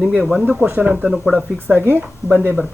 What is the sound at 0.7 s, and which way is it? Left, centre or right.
Speech, right.